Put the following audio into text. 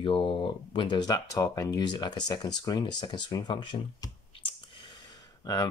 Windows laptop and use it like a second screen function.